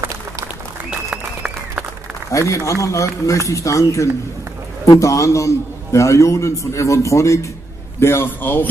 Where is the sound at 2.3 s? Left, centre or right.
Left.